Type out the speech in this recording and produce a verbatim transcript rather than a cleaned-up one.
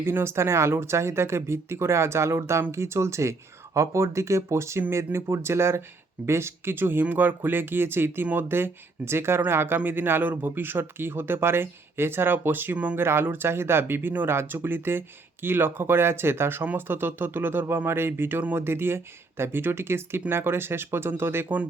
বিভিন্ন স্থানে আলুর চাহিদাকে ভিত্তি করে আজ আলুর দাম কী চলছে। অপরদিকে পশ্চিম মেদিনীপুর জেলার বেশ কিছু হিমঘর খুলে গিয়েছে ইতিমধ্যে, যে কারণে আগামী দিনে আলুর ভবিষ্যৎ কী হতে পারে। এছাড়াও পশ্চিমবঙ্গের আলুর চাহিদা বিভিন্ন রাজ্যগুলিতে কী লক্ষ্য করে আছে তার সমস্ত তথ্য তুলে ধরবো আমার এই ভিডিওর মধ্যে দিয়ে। তাই ভিডিওটিকে স্কিপ না করে শেষ পর্যন্ত দেখুন।